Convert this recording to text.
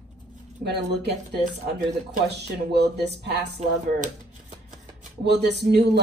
I'm going to look at this under the question, will this past lover, will this new